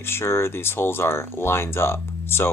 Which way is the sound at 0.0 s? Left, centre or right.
Left.